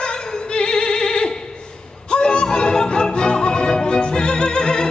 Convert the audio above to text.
All'alba.